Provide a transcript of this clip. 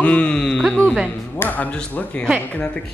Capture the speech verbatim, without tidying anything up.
Mm. Quit moving. What? I'm just looking. I'm looking at the